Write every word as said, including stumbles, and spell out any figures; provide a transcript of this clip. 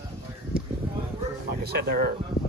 Like I said, there are